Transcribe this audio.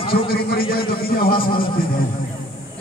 છોકરી મરી જાય તો બીજા વાસમાં નથી જવું.